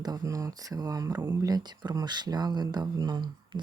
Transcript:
Давно це вам роблять, промишляли давно.